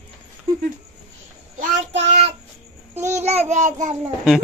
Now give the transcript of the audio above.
నీళ్ళు.